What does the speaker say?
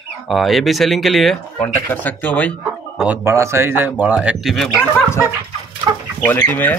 ये भी सेलिंग के लिए कांटेक्ट कर सकते हो भाई। बहुत बड़ा साइज है, बड़ा एक्टिव है, बहुत अच्छा क्वालिटी में है।